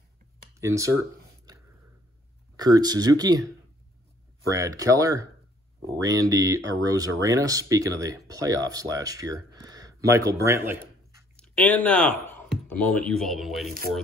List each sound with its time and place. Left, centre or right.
0.6 s speech: centre
2.5 s speech: centre
4.5 s speech: centre
11.3 s speech: centre